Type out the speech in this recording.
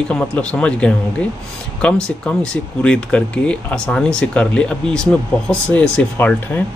का मतलब समझ गए होंगे। कम से कम इसे कुरेद करके आसानी से कर ले। अभी इसमें बहुत से ऐसे फॉल्ट हैं।